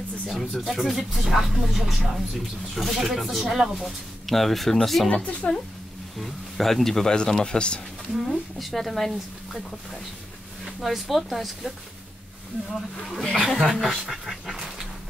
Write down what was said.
Letztes Jahr. 76,8 muss ich jetzt schlagen. 77,5. Aber ich habe jetzt das schnellere Board. Na, wir filmen das dann mal. 77,5? Wir halten die Beweise dann mal fest. Mhm. Ich werde meinen Rekord brechen. Neues Boot, neues Glück. Ja, nicht.